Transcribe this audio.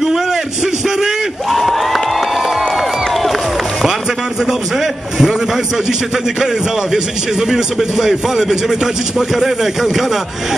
Weller, 3, 4! Bardzo, bardzo dobrze. Drodzy Państwo, dzisiaj to nie koniec zabaw. Jeszcze dzisiaj zrobimy sobie tutaj falę, będziemy tańczyć makarenę, kankana.